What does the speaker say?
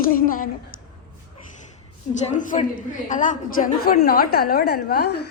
ನಾನು junk food ಅಲ್ಲ, junk food not allowed ಅಲ್ವಾ?